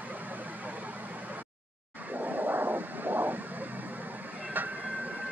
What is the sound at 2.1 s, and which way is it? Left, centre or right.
Vehicle, right.